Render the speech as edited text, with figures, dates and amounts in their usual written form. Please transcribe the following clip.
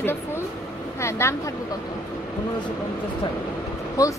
ফুল। হ্যাঁ, দাম থাকবে কত? 1550 টাকা।